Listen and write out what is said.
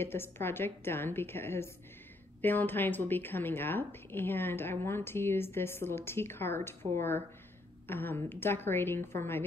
Get this project done because Valentine's will be coming up and I want to use this little tea cart for decorating for my